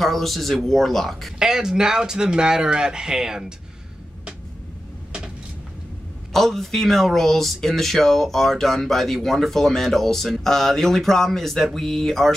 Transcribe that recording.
Carlos is a warlock. And now to the matter at hand. All of the female roles in the show are done by the wonderful Amanda Olson. The only problem is that we are